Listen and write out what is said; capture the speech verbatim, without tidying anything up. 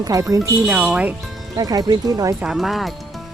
ใครพื้นที่น้อยถ้าใครพื้นที่น้อยสามารถ